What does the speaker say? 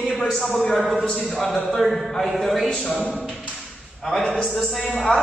For example, we are to proceed on the third iteration. Okay, that is the same as